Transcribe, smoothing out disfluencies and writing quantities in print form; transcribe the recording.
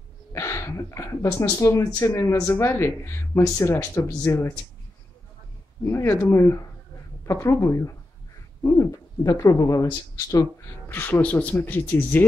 Баснословные цены называли мастера, чтобы сделать. Ну, я думаю, попробую. Ну, допробовалась, что пришлось. Вот смотрите, здесь.